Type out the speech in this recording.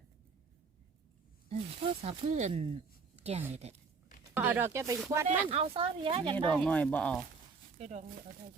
เออโทรศัพท์คืออันแกล้งเลยแต่ เอาดอกแกไปขวดมัน เอาซอเรีย นี่ดอกน้อยบ่เอา ไปดอกนี้เอาไทย